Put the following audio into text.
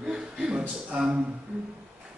But